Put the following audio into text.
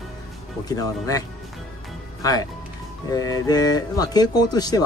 沖縄のね。はい。で、まあ、傾向としては、